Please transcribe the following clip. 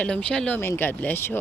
Shalom, shalom, and God bless you.